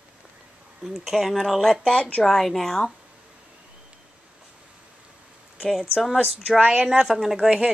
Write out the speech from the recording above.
Okay, I'm going to let that dry now. Okay, it's almost dry enough. I'm going to go ahead